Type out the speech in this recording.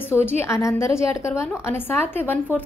સોજી આના અંદર જ એડ કરવાનો અને સાથે 1/4.